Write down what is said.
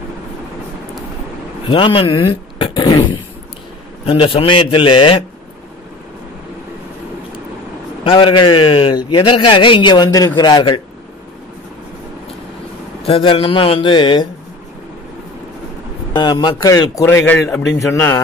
ராமன் அந்த சமயத்தில் அவர்கள் எதற்காக இங்கே வந்திருக்கிறார்கள்? சாதாரணமாக மக்கள் குறைகள் அப்படின்னு சொன்னா